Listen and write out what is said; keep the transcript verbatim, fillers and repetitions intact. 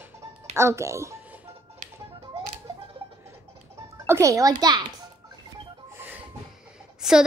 Okay. Okay, like that. So.